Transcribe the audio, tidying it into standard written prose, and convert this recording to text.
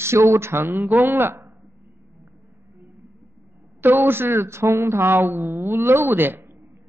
修成功了，都是从他无漏的。